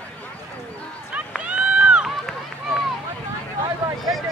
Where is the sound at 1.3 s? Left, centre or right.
Centre.